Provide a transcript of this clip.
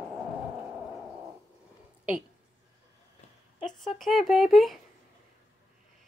8. It's okay, baby.